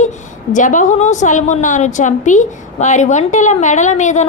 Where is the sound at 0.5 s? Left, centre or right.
Left.